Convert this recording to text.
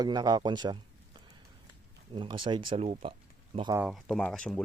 Pag nakakon siya, nakasahig sa lupa, baka tumakas yung.